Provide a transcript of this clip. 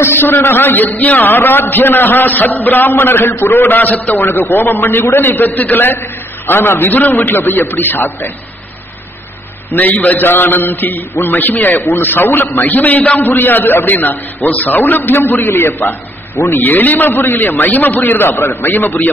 யஜ்ஞ ஆராத்தியனஹா சத்பிராமணர்கள் புரோடாசத்தை உனக்கு ஹோமம் பண்ணி கூட நீ பெத்துக்கல. ஆனா விதுரன் வீட்டுல போய் எப்படி சாப்பிட்ட? நைவ ஜானந்தி, உன் மகிமைய, உன் மகிமை தான் புரியாது அப்படின்னா உன் சௌலபியம் புரியலையேப்பா, உன் எளிமை புரியலையே, மகிமை புரியுறதா? அப்புறம் மகிமை புரிய.